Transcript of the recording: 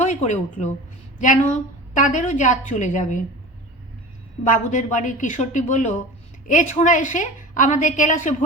করে উঠল, যেন তাদেরও জাত চলে যাবে। বাবুদের বাড়ির কিশোরটি বলল, এ ছোঁড়া এসে আমাদের কেলাসে।